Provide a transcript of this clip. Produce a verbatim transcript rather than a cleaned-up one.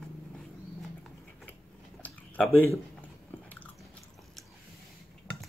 Tapi.